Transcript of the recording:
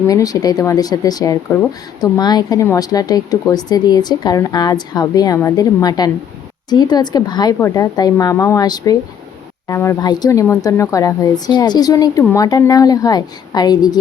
Menu সেটাই তোমাদের সাথে শেয়ার করব। তো মা এখানে মশলাটা একটু কষতে দিয়েছে, কারণ আজ হবে আমাদের মাটন। যেহেতু আজকে ভাইফোঁটা, তাই মামাও আসবে, আমার ভাইকেও নেমন্তন্ন করা হয়েছে, আর সেই জন্য একটু মাটন না হলে হয়। আর এইদিকে।